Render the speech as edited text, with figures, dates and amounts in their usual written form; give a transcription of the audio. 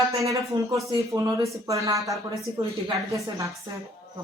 তাইনারে phone করছি, ফোনও receive করে না। তারপরে সিকিউরিটি গার্ড গেছে, ডাকছে।